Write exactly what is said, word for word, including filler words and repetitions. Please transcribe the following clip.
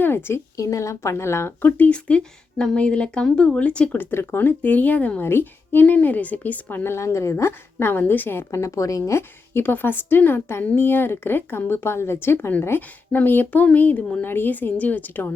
வச்சு என்னெல்லாம் பண்ணலாம், குட்டீஸ்க்கு நம்ம இதில் கம்பு ஒளிச்சு கொடுத்துருக்கோன்னு தெரியாத மாதிரி என்னென்ன ரெசிபிஸ் பண்ணலாங்கிறது தான் நான் வந்து ஷேர் பண்ண போகிறேங்க. இப்போ ஃபஸ்ட்டு நான் தண்ணியாக இருக்கிற கம்பு பால் வச்சு பண்ணுறேன். நம்ம எப்போவுமே இது முன்னாடியே செஞ்சு வச்சுட்டோம்.